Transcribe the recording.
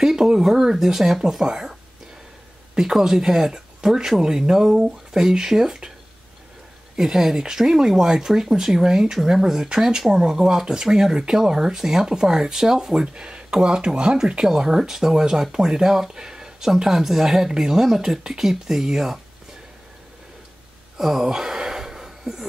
People who heard this amplifier, because it had virtually no phase shift, it had extremely wide frequency range. Remember, the transformer will go out to 300 kilohertz. The amplifier itself would go out to 100 kilohertz, though, as I pointed out, sometimes that had to be limited to keep the